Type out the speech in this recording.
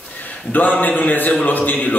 Doamne Dumnezeul oștirilor,